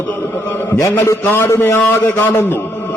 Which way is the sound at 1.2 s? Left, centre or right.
Left.